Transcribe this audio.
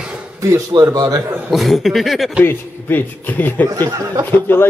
Be a slut about it. Beach, beach. Kick your leg.